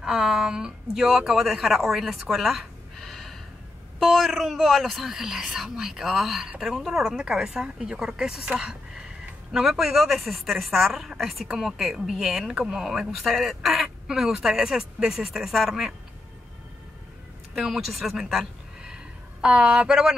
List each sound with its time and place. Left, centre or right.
0.0 s a woman's voice: centre
13.2 s a woman's voice: centre
17.6 s a woman's voice: centre
19.4 s speech: centre